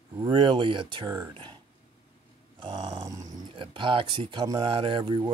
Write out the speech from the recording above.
Really a turd. Epoxy coming out everywhere.